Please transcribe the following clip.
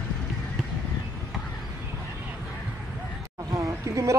हाँ, क्योंकि मेरा।